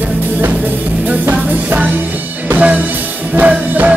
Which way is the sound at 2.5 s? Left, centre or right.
Right.